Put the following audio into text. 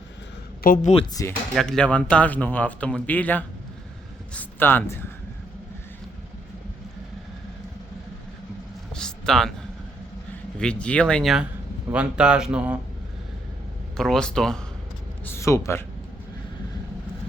По будці, як для вантажного автомобіля, стан відділення вантажного просто супер.